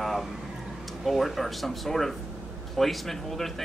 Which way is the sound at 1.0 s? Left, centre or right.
Centre.